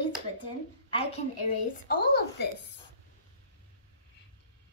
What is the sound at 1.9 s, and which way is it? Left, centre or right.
Child singing, centre.